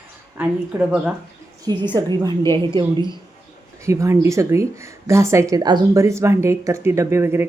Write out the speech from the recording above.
आणि इकडं बघा, ही जी सगळी भांडी आहेत एवढी, ही भांडी सगळी घासायची आहेत. अजून बरीच भांडी आहेत, तर ती डबे वगैरे.